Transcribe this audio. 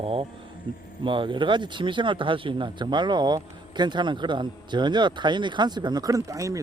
뭐 여러 가지 취미생활도 할 수 있는 정말로 괜찮은 그런 전혀 타인의 간섭이 없는 그런 땅입니다.